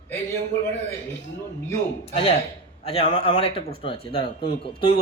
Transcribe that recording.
এই নিয়মগুলো মানে এইগুলো নিয়ম। আচ্ছা আচ্ছা, আমার একটা প্রশ্ন আছে, দাঁড়াও, তুমি।